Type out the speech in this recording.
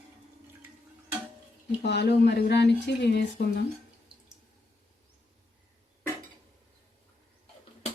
ఈ పాలు మరుగురానిచ్చి బియ్యం వేసుకుందాం.